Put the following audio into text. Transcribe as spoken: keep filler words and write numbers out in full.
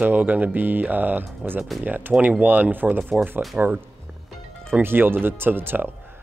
Gonna be, uh, what does that put you at? twenty-one for the forefoot, or from heel to the, to the toe.